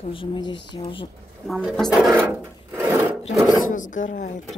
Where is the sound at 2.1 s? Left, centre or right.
Centre.